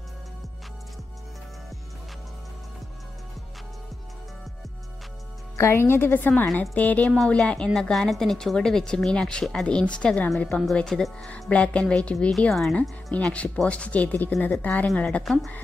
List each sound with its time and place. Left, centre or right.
5.6 s a woman's voice: left; by 7.7 s centre
7.9 s speech: centre
10.7 s speech: centre
11.5 s speech: centre
13.1 s speech: left